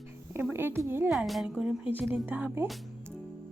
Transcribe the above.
এবার এটিকে লাল লাল করে ভেজে নিতে হবে।